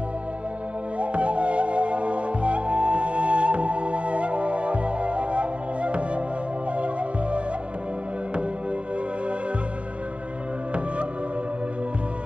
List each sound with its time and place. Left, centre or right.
0.9 s music: right